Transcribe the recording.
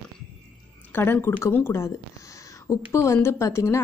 கடன் கொடுக்கவும் கூடாது. உப்பு வந்து பார்த்திங்கன்னா.